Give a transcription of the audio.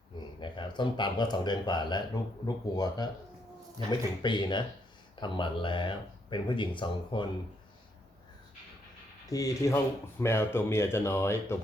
นี่นะครับส้มตำก็2 เดือนกว่าและลูกวัวก็ ยังไม่ถึงปีนะทำหมันแล้วเป็นผู้หญิงสองคน ที่ห้องแมวตัวเมียจะน้อยตัว